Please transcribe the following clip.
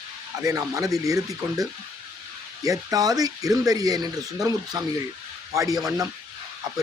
அதை நாம் மனதில் இருத்தி கொண்டு ஏத்தாது இருந்தறியேன் என்று சுந்தரமூர்த்தி சுவாமிகள் பாடிய வண்ணம்.